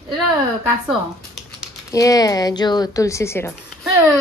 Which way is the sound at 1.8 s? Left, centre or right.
Centre.